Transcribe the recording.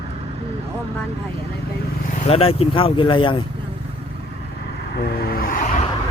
อ้อมบ้านไผ่อะไรไป แล้วได้กินข้าวกินอะไรยัง ยัง โอ้